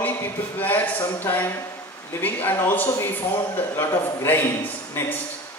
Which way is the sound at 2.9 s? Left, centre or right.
Left.